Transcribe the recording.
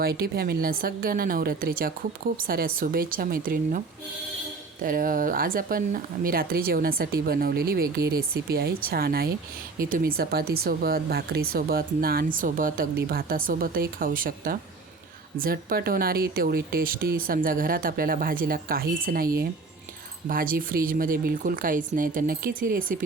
YT फॅमिलीला सगळ्यांना नवरात्रीच्या खूप खूप साऱ्या शुभेच्छा मैत्रिणींनो. तर आज आपण मी रात्री जेवणासाठी बनवलेली वेगळी रेसिपी आहे, छान आहे ही. तुम्ही चपातीसोबत, भाकरीसोबत, नानसोबत, अगदी भातासोबतही खाऊ शकता. झटपट होणारी, तेवढी टेस्टी. समजा घरात आपल्याला भाजीला काहीच नाही आहे, भाजी फ्रीजमध्ये बिलकुल काहीच नाही, तर नक्कीच ही रेसिपी.